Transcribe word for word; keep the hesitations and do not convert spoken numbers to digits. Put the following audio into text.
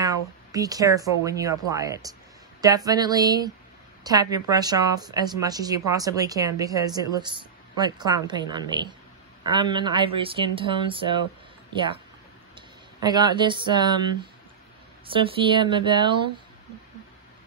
Now, be careful when you apply it. Definitely tap your brush off as much as you possibly can because it looks like clown paint on me. I'm an ivory skin tone, so yeah. I got this um, Sophia Mabel.